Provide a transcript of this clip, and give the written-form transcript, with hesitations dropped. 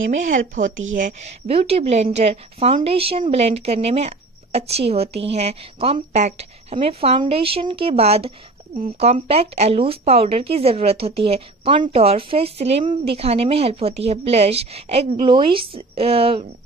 में हेल्प होती है। Beauty blender foundation blend करने में अच्छी होती हैं। कॉम्पैक्ट, हमें फाउंडेशन के बाद कॉम्पैक्ट या लूज पाउडर की ज़रूरत होती है। Contour face slim दिखाने में हेल्प होती है। ब्लश एक ग्लोइश।